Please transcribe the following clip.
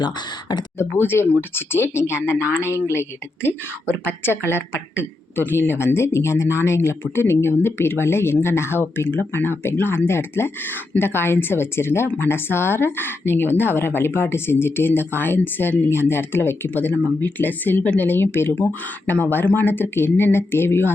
அடுத்து இந்த பூஜையை முடிச்சுட்டு நீங்கள் அந்த நாணயங்களை எடுத்து ஒரு பச்சை கலர் பட்டு துணியில் வந்து நீங்கள் அந்த நாணயங்களை போட்டு நீங்கள் வந்து பீர்வாவில் எங்கே நகை வைப்பீங்களோ பணம் வைப்பீங்களோ அந்த இடத்துல இந்த காயின்ஸை வச்சுருங்க. மனசார நீங்கள் வந்து அவரை வழிபாடு செஞ்சுட்டு இந்த காயின்ஸை நீங்கள் அந்த இடத்துல வைக்கும்போது நம்ம வீட்டில் செல்வ நிலையும் பெருகும். நம்ம வருமானத்திற்கு என்னென்ன தேவையோ.